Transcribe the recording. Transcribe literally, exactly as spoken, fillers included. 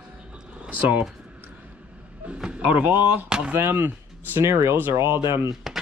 So out of all of them scenarios, or all them.